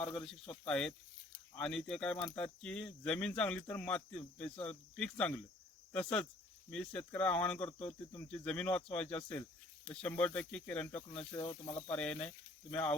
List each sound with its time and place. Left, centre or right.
0.1 s speech: centre
11.3 s speech: centre
11.9 s speech: centre